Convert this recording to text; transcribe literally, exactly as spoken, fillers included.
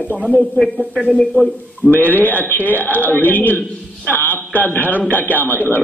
तो हमें उसको एक्सेप्टेबल है कोई। मेरे अच्छे अजीज, आपका धर्म का क्या मतलब?